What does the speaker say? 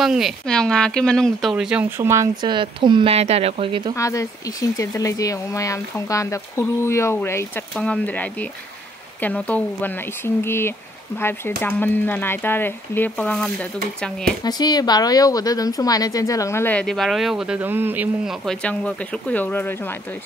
ꯃꯪꯉꯦ ꯃꯌꯥꯝ ꯉꯥꯏꯍꯥꯛꯀꯤ ꯃꯅꯨꯡꯗ ꯇꯧꯔꯤꯁꯦ ꯌꯦꯡꯉꯨ, ꯁꯨꯃꯥꯡ ꯊꯨꯝꯃꯦ ꯍꯥꯏꯇꯥꯔꯦ ꯑꯩꯈꯣꯏꯒꯤꯗꯣ꯫ ꯑꯥꯗ ꯏꯁꯤꯡ ꯆꯦꯟꯁꯤꯜꯂꯛꯏꯁꯦ ꯌꯦꯡꯉꯨ ꯃꯌꯥꯝ, ꯊꯣꯡꯒꯥꯟꯗ ꯈꯨꯔꯨ ꯌꯧꯔꯦ, ꯑꯩ ꯆꯠꯄ ꯉꯝꯗ꯭ꯔꯦ, ꯍꯥꯏꯗꯤ ꯀꯩꯅꯣ ꯇꯧꯕꯅ ꯏꯁꯤꯡꯒꯤ ꯚꯥꯏꯞꯁꯦ ꯌꯥꯝꯃꯟꯗꯅ ꯍꯥꯏꯇꯥꯔꯦ, ꯂꯦꯞꯄꯒ ꯉꯝꯗ ꯑꯗꯨꯒꯤ ꯆꯪꯉꯦ꯫ ꯉꯁꯤ 12 ꯌꯧꯕꯗ ꯑꯗꯨꯝ ꯁꯨꯃꯥꯏꯅ ꯆꯦꯟꯖꯜꯂꯛꯅ ꯂꯩꯔꯗꯤ 12 ꯌꯧꯕꯗ ꯑꯗꯨꯝ ꯏꯃꯨꯡ ꯑꯩꯈꯣꯏ ꯆꯪꯕ ꯀꯩꯁꯨ ꯀꯨꯏꯍꯧꯔꯔꯣꯏ ꯁꯨꯃꯥꯏꯅ ꯇꯧꯔꯤꯁꯦ꯫